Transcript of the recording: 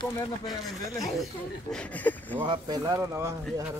Comer, no para venderle. ¿Lo vas a pelar o la vas a dejar?